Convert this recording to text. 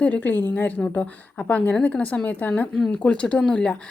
ഒരു ക്ലീനിങ് ആയിരുന്നു കേട്ടോ. അപ്പോൾ അങ്ങനെ നിൽക്കുന്ന സമയത്താണ് കുളിച്ചിട്ടൊന്നുമില്ല.